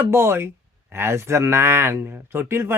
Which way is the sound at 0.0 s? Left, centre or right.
Right.